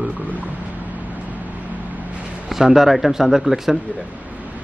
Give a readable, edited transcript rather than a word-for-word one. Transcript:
बिल्कुल बिल्कुल। शानदार आइटम, शानदार कलेक्शन। ये देखो।